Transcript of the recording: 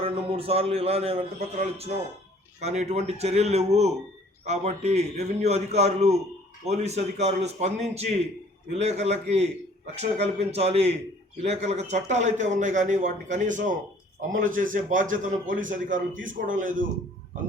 2-3 సార్లు ఇలానే వినతిపత్రాలు ఇచ్చినాం, కానీ ఎటువంటి చర్యలు లేవు. కాబట్టి రెవెన్యూ అధికారులు, పోలీస్ అధికారులు స్పందించి విలేకరులకి రక్షణ కల్పించాలి. విలేకరులకు చట్టాలు అయితే ఉన్నాయి, కానీ వాటిని కనీసం అమలు చేసే బాధ్యతను పోలీసు అధికారులు తీసుకోవడం లేదు.